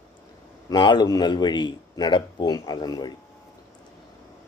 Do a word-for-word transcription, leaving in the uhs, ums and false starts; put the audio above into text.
நாளும் நல்வழி நடப்போம் அதன் வழி.